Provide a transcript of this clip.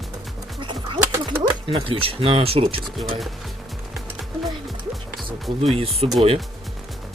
Закриваєш на ключ? На ключ, на шурупчик закриваю. На ключ? Закладу її з собою.